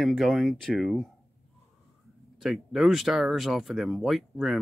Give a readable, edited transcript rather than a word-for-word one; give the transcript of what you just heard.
I'm going to take those tires off of them white rims.